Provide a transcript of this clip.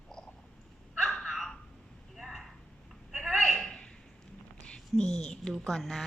นี่ดูก่อนนะ